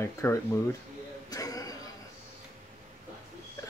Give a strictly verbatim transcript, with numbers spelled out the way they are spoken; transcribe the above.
Current mood.